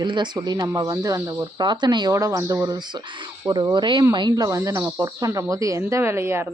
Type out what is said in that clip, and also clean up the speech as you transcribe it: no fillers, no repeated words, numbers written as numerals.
எழுத சொல்லி நம்ம வந்து அந்த ஒரு பிரார்த்தனையோடு வந்து ஒரு ஒரே மைண்டில் வந்து நம்ம ஒர்க் பண்ணுற போது எந்த வேலையாக.